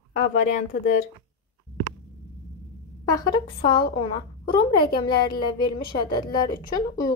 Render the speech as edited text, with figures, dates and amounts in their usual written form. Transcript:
A variantıdır. Baxırıq sual 10-a. Rum rəqəmləri ilə verilmiş ədədlər üçün uyğun.